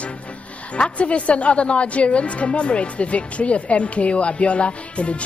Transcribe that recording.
Activists and other Nigerians commemorate the victory of MKO Abiola in the